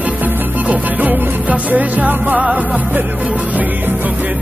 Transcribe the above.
Come nunca se llamaba el burrito que